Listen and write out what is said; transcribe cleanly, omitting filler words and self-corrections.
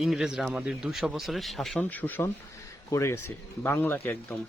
ইংরেজরা আমাদের 200 বছরের শাসন শোষণ করে গেছে বাংলাকে একদম।